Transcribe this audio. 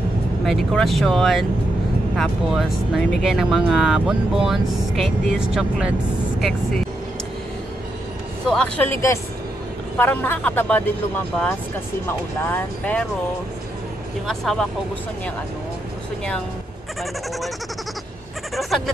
May dekorasyon. Tapos, namimigay ng mga bonbons, candies, chocolates, keksi. So, actually guys, parang nakakataba din lumabas kasi maulan. Pero, yung asawa ko gusto niyang manood. Pero saglit.